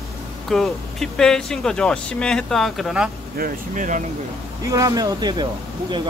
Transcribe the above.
그 피 빼신 거죠? 심해했다 그러나? 예, 심해라는 거예요. 이걸 하면 어떻게 돼요? 무게가?